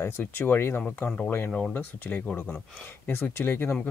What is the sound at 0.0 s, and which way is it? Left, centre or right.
Speech, left.